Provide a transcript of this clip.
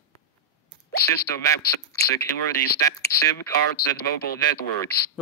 System apps, security stack, SIM cards and mobile networks.